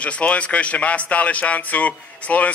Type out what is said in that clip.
Že Slovensko ešte má stále šancu. Slovensko.